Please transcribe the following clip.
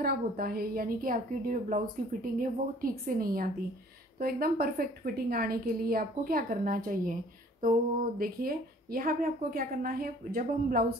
ख़राब होता है, यानी कि आपकी जो ब्लाउज़ की फिटिंग है वो ठीक से नहीं आती। तो एकदम परफेक्ट फिटिंग आने के लिए आपको क्या करना चाहिए, तो देखिए यहाँ पे आपको क्या करना है, जब हम ब्लाउज़